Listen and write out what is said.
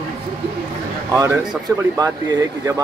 और सबसे बड़ी बात यह है कि जब